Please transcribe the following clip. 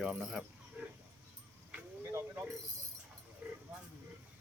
ยอมนะครับ